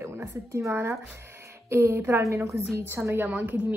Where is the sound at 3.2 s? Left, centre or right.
Right.